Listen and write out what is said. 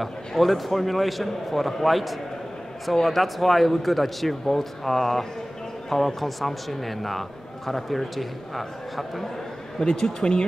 OLED formulation for the white. So that's why we could achieve both power consumption and color purity happen. But it took 20 years.